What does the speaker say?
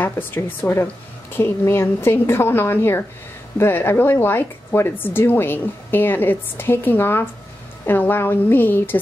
Tapestry sort of caveman thing going on here. But I really like what it's doing, and it's taking off and allowing me to